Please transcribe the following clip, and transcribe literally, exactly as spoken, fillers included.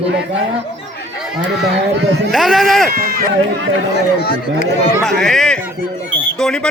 नका आणि बाहेर बसून धर, धर, धर. आहेत मैदानावरती. बाहेर बसून ए, दोन्ही पण.